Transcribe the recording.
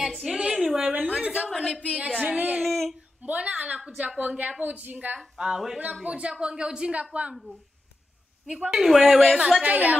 Ni nini wewe? Nini Unataka kunipiga? Ni nini? Mbona anakuja kuongea hapo ujinga? Ah, wewe tulia. Unakuja kuongea ujinga kwangu. Ni kwa Nini wewe? Siwachane na.